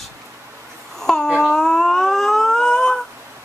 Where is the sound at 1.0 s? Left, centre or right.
Centre.